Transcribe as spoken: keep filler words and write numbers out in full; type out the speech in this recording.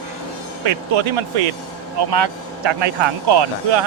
ปิดตัวที่มัน feed ออกมาจากในถังก่อนเพื่อ